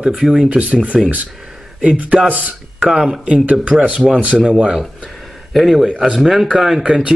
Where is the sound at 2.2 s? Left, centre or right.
Right.